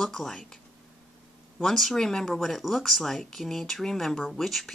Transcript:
Look like. Once you remember what it looks like, you need to remember which